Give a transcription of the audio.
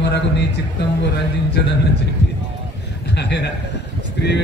వరకు నీ చిత్తంబు రంజించదని చెప్పి ఆయన స్త్రీ.